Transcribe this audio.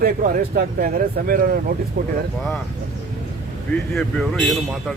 Arrest ಆಗ್ತಾ ಇದ್ದಾರೆ, ಸಮೀರ್ ಅವರು ನೋಟಿಸ್ ಕೊಟ್ಟಿದ್ದಾರೆ. ಬಿಜೆಪಿಯವರು ಏನು ಮಾತಾಡ.